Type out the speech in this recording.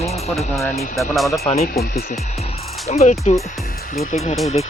উপরে নিচে, তারপর আমাদের পানি কমতেছে। আমরা একটু দূর থেকে হেঁটে দেখি।